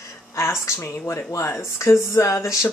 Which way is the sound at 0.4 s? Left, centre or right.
Left.